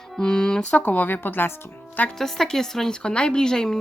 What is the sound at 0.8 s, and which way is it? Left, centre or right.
Speech, left.